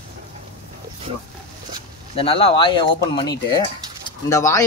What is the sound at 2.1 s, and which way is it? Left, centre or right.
Speech, left.